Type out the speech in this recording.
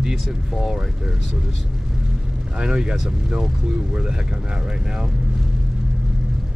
Decent fall right there. So just, I know you guys have no clue where the heck I'm at right now.